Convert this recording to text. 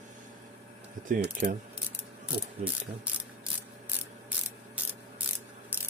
I think you can. Hopefully you can.